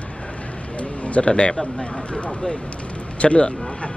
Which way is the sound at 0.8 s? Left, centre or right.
Left.